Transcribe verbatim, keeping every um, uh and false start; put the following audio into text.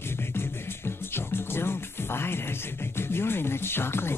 Don't fight it. You're in the chocolate.